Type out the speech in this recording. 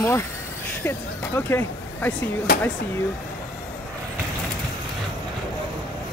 More? Shit. Okay. I see you. I see you.